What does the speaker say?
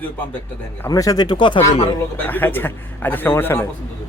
Pump একটা দেন। আপনার সাথে একটু কথা বলি। আমার লোক ভাই ভিডিও আচ্ছা। করি। আমি আচ্ছা, সমস্যা নেই। পছন্দ করি।